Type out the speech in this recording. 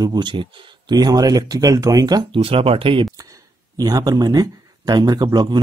पूछिए। तो ये हमारा इलेक्ट्रिकल ड्राइंग का दूसरा पार्ट है। ये यहाँ पर मैंने टाइमर का ब्लॉक भी।